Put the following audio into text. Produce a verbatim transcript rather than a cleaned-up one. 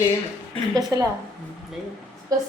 സ്പെഷ്യലാ. Special.